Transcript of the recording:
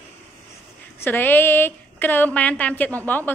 សេរីក្រើមបានតាមចិត្តបងបង។